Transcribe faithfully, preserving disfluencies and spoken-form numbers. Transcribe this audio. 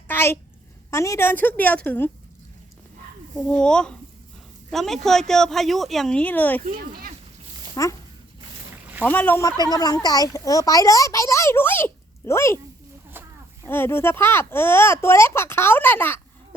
ไกล อันนี้เดินชึกเดียวถึง โอ้โห เราไม่เคยเจอพายุอย่างนี้เลย ฮะ ขอมาลงมาเป็นกำลังใจ เออ ไปเลย ไปเลย ลุย ลุย เออ ดูสภาพ เออ ตัวเล็กกว่าเขานั่นน่ะ